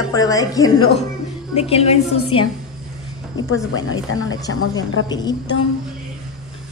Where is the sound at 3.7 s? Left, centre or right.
Left.